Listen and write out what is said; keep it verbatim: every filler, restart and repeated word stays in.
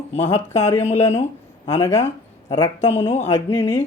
మహత్కార్యములను, అనగా రక్తమును, అగ్నిని.